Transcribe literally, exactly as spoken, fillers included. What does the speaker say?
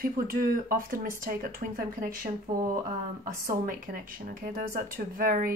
People do often mistake a twin flame connection for um, a soulmate connection, okay? Those are two very